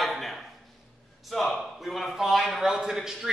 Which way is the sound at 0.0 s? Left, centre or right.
Centre.